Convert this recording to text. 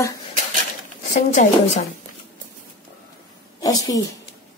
星際巨神 SP。